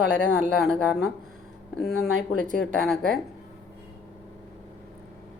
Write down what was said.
വളരെ നല്ലതാണ്, കാരണം നന്നായി പുളിച്ച് കിട്ടാനൊക്കെ.